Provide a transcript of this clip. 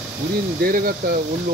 우린 내려갔다 올라.